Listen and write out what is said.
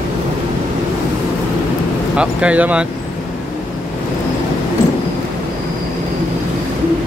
好，看一下吗？